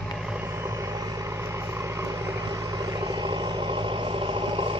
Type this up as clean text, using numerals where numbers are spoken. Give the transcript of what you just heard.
(no speech)